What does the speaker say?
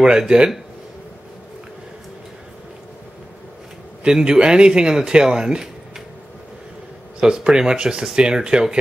What I did. Didn't do anything on the tail end. So it's pretty much just a standard tail.